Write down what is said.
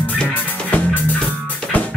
(no speech)